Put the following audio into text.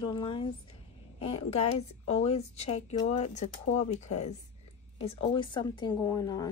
Lines. And guys, always check your decor because there's always something going on.